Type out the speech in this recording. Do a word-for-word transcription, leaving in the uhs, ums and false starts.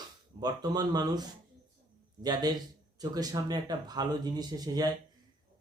বর্তমান মানুষ যাদের চোখের সামনে একটা ভালো জিনিস এসে যায়।